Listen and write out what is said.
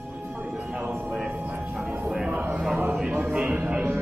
Callum's left, Chubby's left.